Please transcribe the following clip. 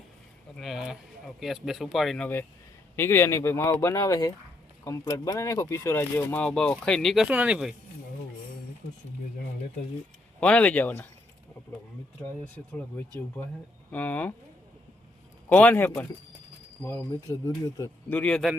અને કેસ બેસ ઉપાડીને હવે નીકળી. અને ભાઈ માવો બનાવે છે, કમ્પ્લીટ બનાવી નાખો પીસોરા જેવો માવો બાવો ખાઈ નીકળશું ને ભાઈ? હવે નીકળશું, બે જણા લેતા જઈએ. કોને લઈ જવાના? આપણો મિત્ર આવ્યો છે, થોડાક વચ્ચે ઊભા છે. હં. કોણ હે પણ? મારો મિત્ર દુર્યોધન. દુર્યોધન.